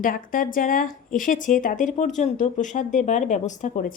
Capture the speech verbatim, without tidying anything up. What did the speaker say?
Doctor যারা এসেছে তাদের পর্যন্ত প্রসাদ দেবার ব্যবস্থা করেছে।